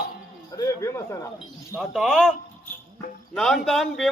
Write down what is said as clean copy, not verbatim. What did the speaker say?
Array Bhimasena. தாத்தா, நான் தான்.